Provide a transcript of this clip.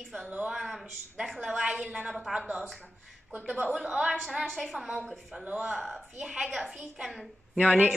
فاللي هو أنا مش داخله وعي اللي أنا بتعض أصلا. كنت بقول آه عشان أنا شايفه الموقف، فاللي هو في حاجة في كان يعني.